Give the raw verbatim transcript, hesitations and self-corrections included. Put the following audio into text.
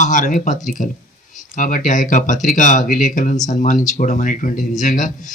ఆహారమే పత్రికలు. కాబట్టి ఆ యొక్క పత్రికా విలేకరులను సన్మానించుకోవడం అనేటువంటిది నిజంగా.